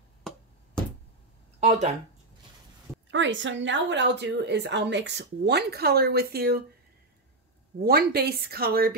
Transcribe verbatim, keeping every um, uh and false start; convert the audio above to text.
All done. All right, so now what I'll do is I'll mix one color with you, one base color.